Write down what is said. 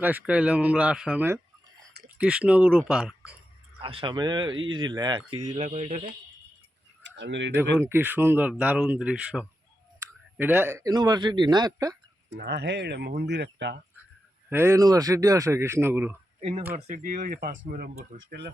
আজকে এলাম আমরা আসামের কৃষ্ণগুরু পার্ক। আসামে ই জেলা, কি জেলা কয় এটারে? দেখুন কি সুন্দর দারুণ দৃশ্য। এটা ইউনিভার্সিটি না একটা? না হে, এটা মন্দির একটা। এই ইউনিভার্সিটি আছে কৃষ্ণগুরু। ইউনিভার্সিটি ওই 5 নম্বর হোস্টেলে।